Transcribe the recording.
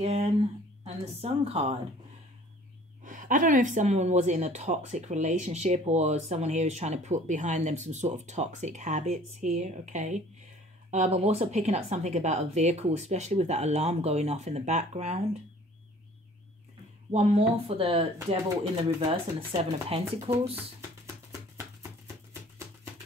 Again, and the Sun card. I don't know if someone was in a toxic relationship or someone here is trying to put behind them some sort of toxic habits here, okay? I'm also picking up something about a vehicle, especially with that alarm going off in the background. One more for the Devil in the reverse and the Seven of Pentacles.